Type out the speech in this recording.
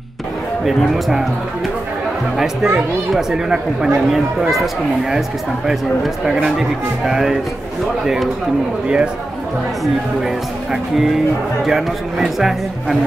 Venimos a este refugio a hacerle un acompañamiento a estas comunidades que están padeciendo estas grandes dificultades de últimos días y pues aquí ya nos un mensaje a